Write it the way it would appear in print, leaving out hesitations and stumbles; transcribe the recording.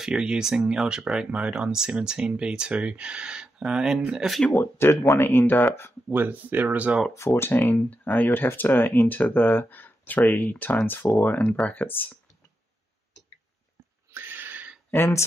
If you're using algebraic mode on the 17B2. And if you did want to end up with the result 14, you would have to enter the 3 times 4 in brackets. And